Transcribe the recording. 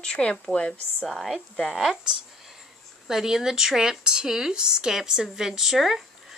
Tramp website that Lady and the Tramp 2, Scamp's Adventure.